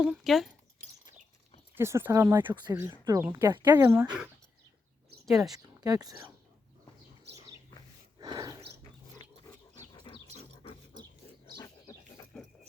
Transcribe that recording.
Oğlum gel. Cesur taranmayı çok seviyor. Dur oğlum gel. Gel yanıma. Gel aşkım. Gel güzelim.